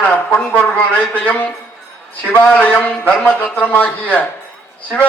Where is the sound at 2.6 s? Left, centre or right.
Left.